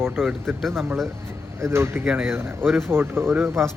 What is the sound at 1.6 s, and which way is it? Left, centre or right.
Speech, right.